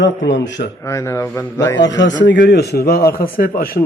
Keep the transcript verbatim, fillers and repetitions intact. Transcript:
Kullanmışlar. Aynen abi, ben de daha Bak yeni arkasını görüyorsunuz. Bak arkası hep aşınmış.